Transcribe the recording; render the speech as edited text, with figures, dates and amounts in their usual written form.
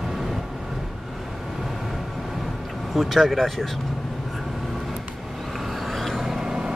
Muchas gracias.